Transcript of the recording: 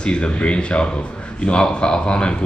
Is the brainchild of, you know, our founder and